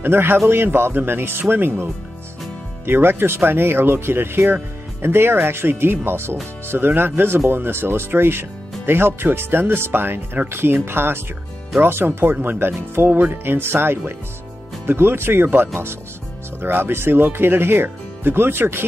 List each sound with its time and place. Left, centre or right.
0.0 s speech: right
2.9 s speech: right